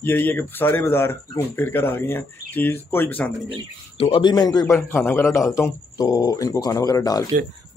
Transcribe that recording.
यही है कि सारे बाज़ार घूम फिर कर आ गए हैं, चीज़ कोई पसंद नहीं आई। तो अभी मैं इनको एक बार खाना वगैरह डालता हूँ, तो इनको खाना वगैरह डाल के।